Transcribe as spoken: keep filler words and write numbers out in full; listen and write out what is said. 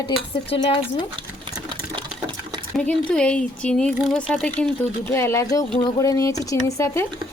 Texture চলে আসবে। আমি কিন্তু এই চিনি গুঁড়োর সাথে কিন্তু দুটো এলাচও গুঁড়ো করে নিয়েছি চিনির সাথে।